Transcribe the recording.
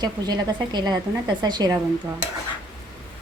पूजेला कसा केला जातो ना तसा शिरा बनतो हा.